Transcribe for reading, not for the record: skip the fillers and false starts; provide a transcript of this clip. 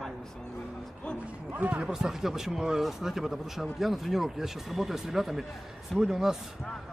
Вот видите, я просто хотел почему сказать об этом, потому что вот я на тренировке, я сейчас работаю с ребятами. Сегодня у нас